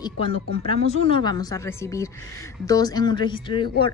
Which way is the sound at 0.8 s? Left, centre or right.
Left.